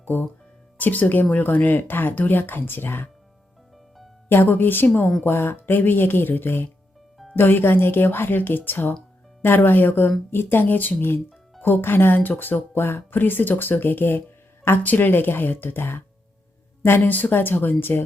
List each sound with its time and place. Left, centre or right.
0.0 s speech: left
4.4 s speech: left
5.2 s speech: left
11.6 s speech: left
12.1 s speech: left
17.0 s speech: left